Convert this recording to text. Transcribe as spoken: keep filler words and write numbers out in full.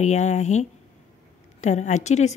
पर्याय आहे. तर आजची रेसिपी.